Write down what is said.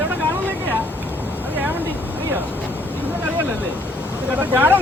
എവിടെ കാണുന്നൊക്കെയാ അറിയാ വണ്ടി അറിയോ? അറിയാലല്ലേ?